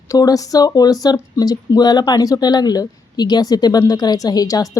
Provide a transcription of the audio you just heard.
थोडंसं ओलसर म्हणजे गुळाला पाणी सुटायला लागलं की गॅस इथे बंद करायचा आहे. जास्त.